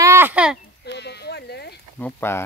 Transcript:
ตัวบ่อ้วนเลย งูป่า